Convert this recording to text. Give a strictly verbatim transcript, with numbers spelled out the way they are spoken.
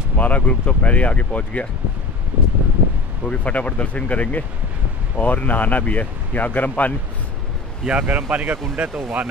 हमारा ग्रुप तो पहले ही आगे पहुंच गया, वो भी फटाफट दर्शन करेंगे और नहाना भी है। यहाँ गर्म पानी यहाँ गर्म पानी का कुंड है तो वहाँ।